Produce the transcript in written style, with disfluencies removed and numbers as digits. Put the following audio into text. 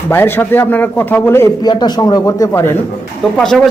ভাইয়ের সাথে আপনারা কথা বলে এই পেয়ারটা সংগ্রহ করতে পারেন। তো পাশাপাশি।